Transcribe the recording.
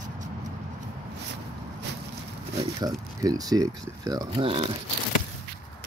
You probably couldn't see it because it fell. Huh?